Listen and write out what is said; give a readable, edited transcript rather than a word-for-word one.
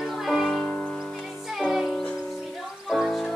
Away. They say we don't want your.